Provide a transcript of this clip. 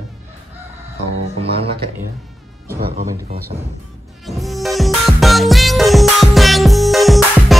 Atau kemana kayak ya? Coba komen di bawah sana.